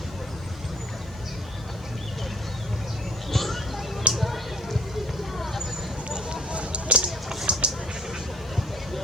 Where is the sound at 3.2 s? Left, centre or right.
Centre.